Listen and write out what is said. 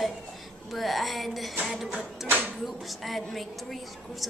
But I had to put three groups. I had to make three groups.